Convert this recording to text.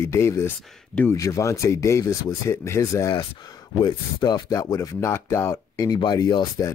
Davis. Dude, Gervonta Davis was hitting his ass with stuff that would have knocked out anybody else that